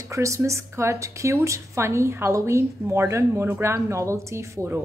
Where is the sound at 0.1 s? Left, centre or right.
Right.